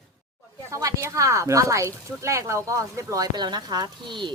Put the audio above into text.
สวัสดีค่ะปลาไหลชุดแรกเราก็เรียบร้อยไปแล้วนะคะ ที่